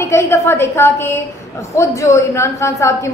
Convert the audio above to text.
कई दफ़ा देखा कि खुद जो इमरान खान साहब की।